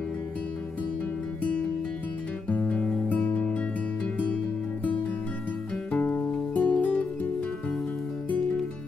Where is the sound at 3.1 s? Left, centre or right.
Left.